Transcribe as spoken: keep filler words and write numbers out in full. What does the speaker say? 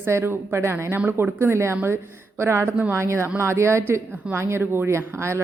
ഒരു പെടയാണ്. അതിനെ നമ്മൾ കൊടുക്കുന്നില്ല. നമ്മൾ ഒരാളുടെ നിന്ന് വാങ്ങിയതാണ്. നമ്മൾ ആദ്യമായിട്ട് വാങ്ങിയൊരു കോഴിയാണ്. അയാളുടെ.